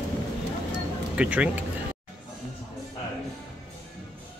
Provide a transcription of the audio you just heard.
Good drink.